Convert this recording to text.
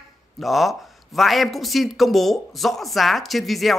Đó. Và em cũng xin công bố rõ giá trên video.